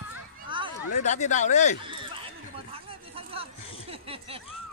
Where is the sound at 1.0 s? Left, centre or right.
Left.